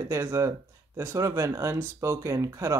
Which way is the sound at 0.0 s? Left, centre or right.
Right.